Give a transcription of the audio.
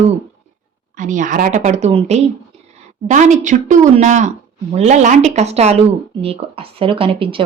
అని ఆరాటపడుతూ ఉంటే దాని చుట్టూ ఉన్న ముళ్ళలాంటి కష్టాలు నీకు అస్సలు కనిపించవు.